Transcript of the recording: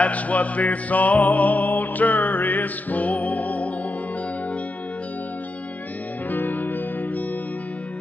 That's what this altar is for.